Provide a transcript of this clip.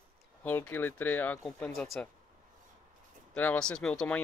Holky, litry a kompenzace. Teda vlastně jsme o tom ani.